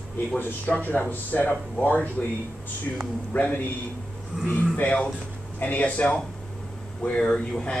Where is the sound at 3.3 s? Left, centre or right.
Left.